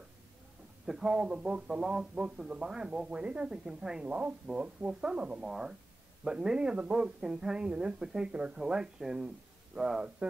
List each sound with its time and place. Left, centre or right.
0.8 s speech: centre